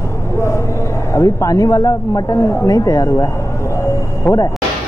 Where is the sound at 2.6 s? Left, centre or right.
Left.